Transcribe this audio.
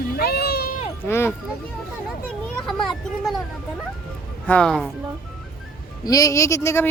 असलं जे होतं ना, ते मी हा मातीने बनवलं होतं ना. हाँ, ये कितने का?